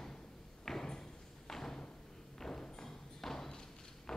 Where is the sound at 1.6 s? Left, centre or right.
Centre.